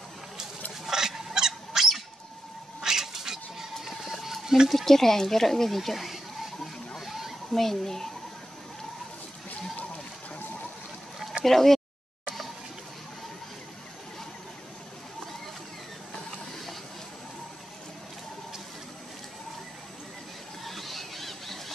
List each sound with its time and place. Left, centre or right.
0.8 s a sound: centre
2.8 s cat: centre
3.8 s a sound: centre
4.6 s speech: centre
5.8 s speech: centre
7.1 s a sound: centre
7.5 s speech: centre
11.4 s speech: centre
20.6 s squeal: centre